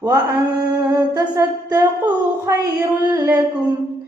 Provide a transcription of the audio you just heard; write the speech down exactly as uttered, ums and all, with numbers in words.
വഅൻ തസദ്ദഖൂ ഖൈറുൽ ലക്കും.